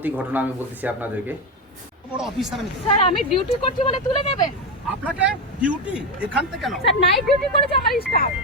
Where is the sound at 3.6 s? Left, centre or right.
Left.